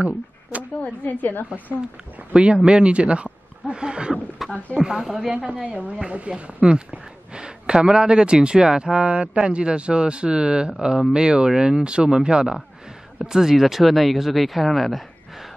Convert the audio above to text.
怎么跟我之前剪的好像？不一样，没有你剪的好。好，去黄河边看看有没有的剪。嗯，坎布拉这个景区啊，它淡季的时候是没有人收门票的，自己的车呢也是可以开上来的。